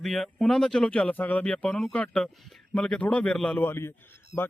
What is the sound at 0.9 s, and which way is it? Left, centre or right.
Speech, left.